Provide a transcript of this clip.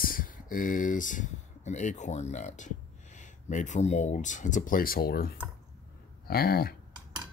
Is an acorn nut made for molds. It's a placeholder.